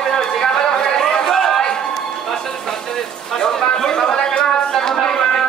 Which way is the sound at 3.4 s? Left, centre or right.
Centre.